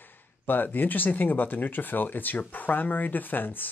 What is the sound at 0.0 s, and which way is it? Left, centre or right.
Speech, left.